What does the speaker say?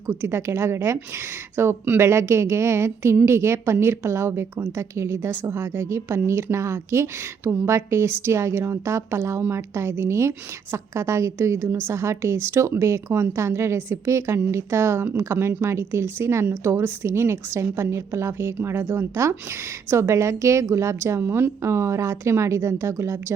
ಕೂತಿದ್ದ ಕೆಳಗಡೆ. ಸೊ ಬೆಳಗ್ಗೆಗೆ ತಿಂಡಿಗೆ ಪನ್ನೀರ್ ಪಲಾವ್ ಬೇಕು ಅಂತ ಕೇಳಿದ್ದ. ಸೊ ಹಾಗಾಗಿ ಪನ್ನೀರನ್ನ ಹಾಕಿ ತುಂಬ ಟೇಸ್ಟಿಯಾಗಿರೋಂಥ ಪಲಾವ್ ಮಾಡ್ತಾಯಿದ್ದೀನಿ. ಸಖತ್ತಾಗಿತ್ತು ಇದನ್ನು ಸಹ ಟೇಸ್ಟು. ಬೇಕು ಅಂತ ಅಂದರೆ ರೆಸಿಪಿ ಖಂಡಿತ ಕಮೆಂಟ್ ಮಾಡಿ ತಿಳಿಸಿ, ನಾನು ತೋರಿಸ್ತೀನಿ ನೆಕ್ಸ್ಟ್ ಟೈಮ್ ಪನ್ನೀರ್ ಪಲಾವ್ ಹೇಗೆ ಮಾಡೋದು ಅಂತ. ಸೊ ಬೆಳಗ್ಗೆ ಗುಲಾಬ್ ಜಾಮೂನ್, ರಾತ್ರಿ ಮಾಡಿದಂಥ ಗುಲಾಬ್ ಜಾಮೂನ್.